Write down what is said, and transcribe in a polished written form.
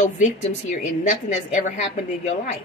Victims here and nothing has ever happened in your life.